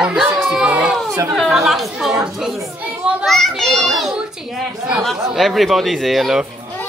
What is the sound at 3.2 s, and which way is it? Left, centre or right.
Speech, centre.